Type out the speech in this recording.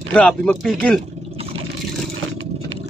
Grabe magpigil.